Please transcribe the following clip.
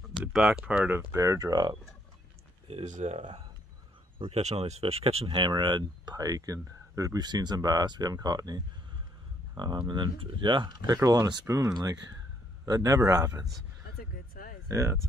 The back part of Beardrop is we're catching all these fish, catching hammerhead, pike, and we've seen some bass. We haven't caught any. And then, yeah, pickerel on a spoon, like that never happens. That's a good size. Yeah, it's